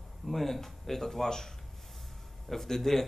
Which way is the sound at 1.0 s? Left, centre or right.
Centre.